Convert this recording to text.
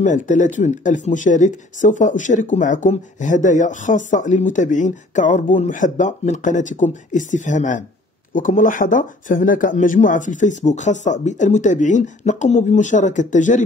30 ألف مشارك سوف أشارك معكم هدايا خاصة للمتابعين كعربون محبة من قناتكم استفهام عام. وكملاحظة فهناك مجموعة في الفيسبوك خاصة بالمتابعين نقوم بمشاركة تجارب.